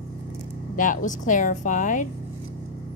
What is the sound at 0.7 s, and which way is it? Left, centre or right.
Speech, left.